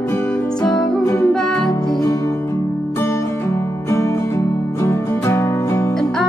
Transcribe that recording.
So badly. And I